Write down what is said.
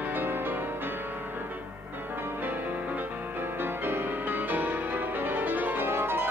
(no speech)